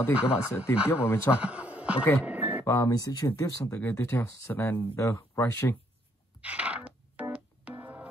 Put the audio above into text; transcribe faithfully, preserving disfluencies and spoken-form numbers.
Thì các bạn sẽ tìm tiếp vào bên trong. Ok, và mình sẽ chuyển tiếp sang tựa game tiếp theo, Slender Rising.